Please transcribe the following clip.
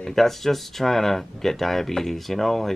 That's just trying to get diabetes, you know?